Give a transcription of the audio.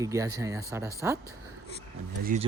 ગયા છે અહીંયા 7:30 અને હજી.